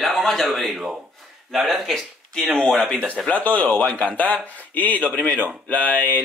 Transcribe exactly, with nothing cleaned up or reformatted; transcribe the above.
Algo más ya lo veréis luego. La verdad es que tiene muy buena pinta este plato, os va a encantar. Y lo primero, la, el